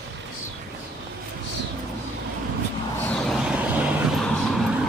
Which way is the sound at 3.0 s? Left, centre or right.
Centre.